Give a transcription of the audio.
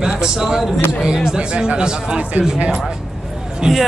Back side of these buildings, that's known as Factor's Walk. Yeah.